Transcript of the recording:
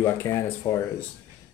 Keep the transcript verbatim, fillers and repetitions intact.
I can as far as.